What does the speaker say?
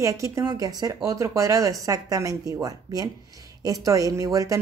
Y aquí tengo que hacer otro cuadrado exactamente igual. Bien, estoy en mi vuelta.